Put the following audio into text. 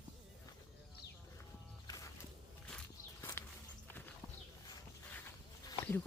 ไปดู